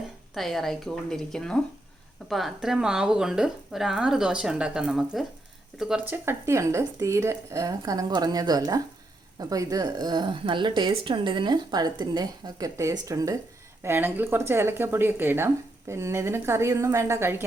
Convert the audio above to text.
തയ്യാറായിക്കൊണ്ടിരിക്കുന്നു. അപ്പോൾ അത്രയും മാവ് കൊണ്ട് ഒരു 6 ദോശ ഉണ്ടാക്കാം നമുക്ക്. ഇത് കുറച്ച് കട്ടിയുണ്ട്, തീരെ കനം കുറഞ്ഞതുമല്ല. അപ്പോൾ ഇത് നല്ല ടേസ്റ്റുണ്ട്, ഇതിന് പഴത്തിന്റെ ഒക്കെ ടേസ്റ്റുണ്ട്. വേണമെങ്കിൽ കുറച്ച് ഏലക്കപ്പൊടിയൊക്കെ ഇടാം. പിന്നെ ഇതിന് കറിയൊന്നും വേണ്ട, കഴിക്കാൻ.